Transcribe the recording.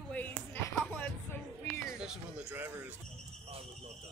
Ways now. That's so weird. Especially when the driver is. I would love to.